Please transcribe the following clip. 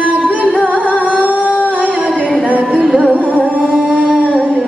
লাগলো।